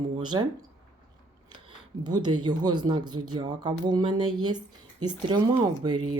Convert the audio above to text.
Може, буде його знак зодіака, бо в мене є, із трьома оберігами.